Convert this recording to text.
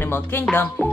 Animal Kingdom.